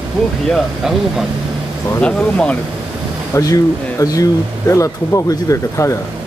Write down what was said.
Hu ya. A hu ma. A hu ma le. Ayu, ela thongpa hui ji de ka tha ya.